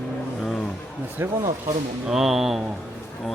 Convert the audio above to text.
어. 그냥 새거나 다름없는.